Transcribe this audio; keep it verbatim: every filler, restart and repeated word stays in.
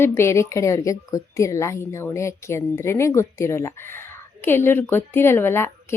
ಬೇರೆ ಕಡೆಯವ್ರಿಗೆ ಗೊತ್ತಿರಲ್ಲ, ಈ ನವಣೆ ಅಕ್ಕಿ ಅಂದ್ರೇ ಗೊತ್ತಿರೋಲ್ಲ. ಕೆಲವ್ರಿಗೆ ಗೊತ್ತಿರಲ್ವಲ್ಲ.